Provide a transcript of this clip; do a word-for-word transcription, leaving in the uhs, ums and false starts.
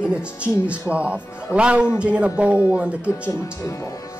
In its cheesecloth, lounging in a bowl on the kitchen table.